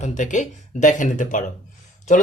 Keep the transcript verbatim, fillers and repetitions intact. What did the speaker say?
থেকে দেখে নিতে পারো। চলো।